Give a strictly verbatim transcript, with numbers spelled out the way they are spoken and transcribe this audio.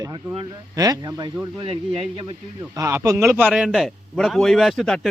ആർക്ക് വേണ്ട? ഏ? ഞാൻ പൈസ കൊടുത്തോലെ എനിക്ക് വിചാരിക്കാൻ പറ്റൂല്ലോ. ആ, അപ്പൊ നിങ്ങൾ പറയണ്ടേ ഇവിടെ കോഴി വേസ്റ്റ് തട്ട്.